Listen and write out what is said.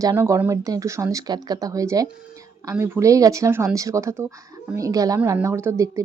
জানো গরমের দিন একটু সন্দেশ ক্যাতক্যাতা হয়ে যায়। আমি ভুলেই গেছিলাম সন্দেশের কথা, তো আমি গেলাম রান্নাঘরে, তো দেখতে।